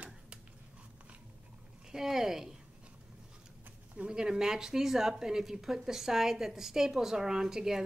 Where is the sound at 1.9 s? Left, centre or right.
Centre.